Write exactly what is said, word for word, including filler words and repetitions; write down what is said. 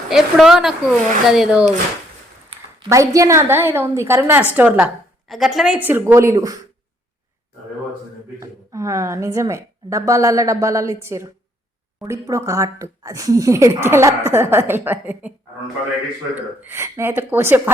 ఎప్పుడో నాకు గదేదో వైద్యనాథ ఏదో ఉంది కరీంనగర్ స్టోర్లో, గట్లనే ఇచ్చిర్రు గోళీలు. అవేవో వచ్చింది నింపించారు. ఆ, నిజమే, డబ్బాలల్లో డబ్బాలల్లో ఇచ్చారు. ఇప్పుడు ఒక హార్ట్ అది ఏడికెళ్ళి వస్తుందో తెలియదు. రెండు పక్కల ఎక్కించి పెడతారు. నేనైతే కోసే.